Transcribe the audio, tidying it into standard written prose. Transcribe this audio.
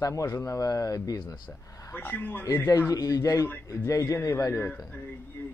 Таможенного бизнеса. Почему И для единой валюты.